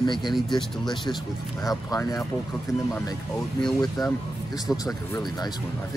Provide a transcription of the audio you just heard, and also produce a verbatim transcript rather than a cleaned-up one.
Make any dish delicious with, I have pineapple cooking them. I make oatmeal with them. This looks like a really nice one. I think.